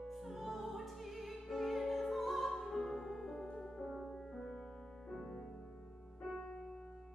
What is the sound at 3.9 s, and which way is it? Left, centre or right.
Music, centre.